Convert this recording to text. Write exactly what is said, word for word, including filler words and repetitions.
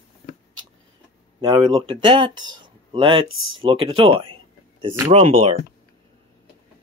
Now we looked at that, let's look at the toy. This is Rumbler.